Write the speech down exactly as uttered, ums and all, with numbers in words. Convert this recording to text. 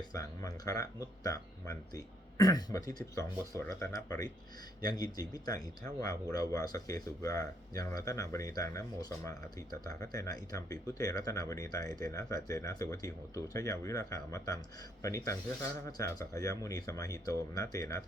สังมังคละมุตตะมันติ บทที่ สิบสอง บทสวดรัตนปริต ยังกินจิวิตังอิทาวาหุราวาสเกสุวายังรัตนังปณีตังนะโมสมาอธิตถาคเตนะอิทัมปิพุทเทรัตนังปณีตังเอเตนะสัจเจนะสุวัติโหตุชยาวิราคาอมตังปณิตังเทสาคชาสักยมุนีสมาหิโตนะเตนะ